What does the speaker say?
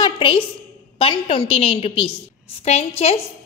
Price 129 rupees. Scrunchies.